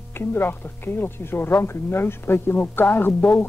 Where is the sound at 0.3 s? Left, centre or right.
Left.